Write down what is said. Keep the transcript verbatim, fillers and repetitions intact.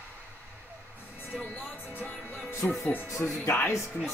Still lots of time left. So folks, as you guys can